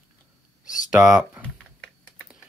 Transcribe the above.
Stop.